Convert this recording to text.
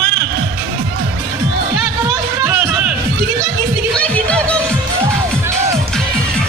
Ya, terus, terus. Terus, terus. Sedikit lagi, sedikit lagi. Tuh, tuh.